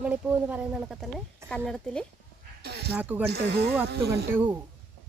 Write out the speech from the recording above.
മണിപ്പൂ എന്ന് പറയുന്ന കണക്കെ തന്നെ കന്നഡത്തിൽ 4 ಗಂಟೆ ಹೂವು, 10 ಗಂಟೆ ಹೂವು.